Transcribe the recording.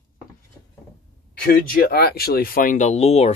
Could you actually find a lower